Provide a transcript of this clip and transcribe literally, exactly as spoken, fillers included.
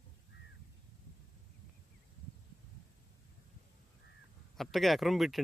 కరెక్ట్గా ఎకరం బిట్టండి.